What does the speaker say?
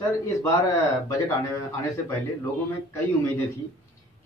Sir, इस बार budget आने से पहले लोगों में कई उम्मीदें थी।